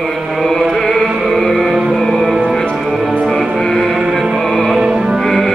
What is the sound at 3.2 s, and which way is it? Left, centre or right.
Music, centre.